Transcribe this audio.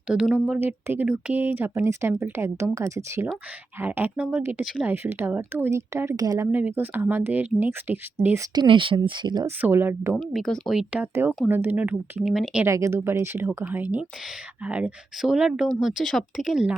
তো 2 নম্বর গেট থেকে ঢুকে জাপানিজ টেম্পলটা একদম কাছে ছিল, আর 1 নম্বর গেটে ছিল আইফেল টাওয়ার। তো ওই দিকটা আর গেলাম না, because আমাদের নেক্সট ডেস্টিনেশন ছিল সোলার ডোম, because ওইটাতেও কোনোদিনও ঢুকিনি, মানে এর আগে দুবার এসে ঢোকা হয়নি। আর সোলার ডোম হচ্ছে সবথেকে।